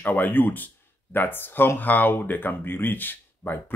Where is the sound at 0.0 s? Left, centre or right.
Left.